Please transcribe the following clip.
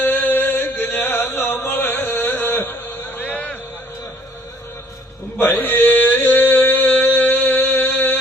ગણ્યા ન મળે ભાઈ.